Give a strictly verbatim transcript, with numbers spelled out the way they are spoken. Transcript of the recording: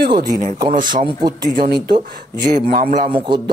দীর্ঘদিনের কোনো সম্পত্তিজনিত যে মামলা মোকদ্দমা।